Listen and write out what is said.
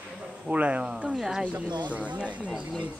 好靚啊！今日係2010年。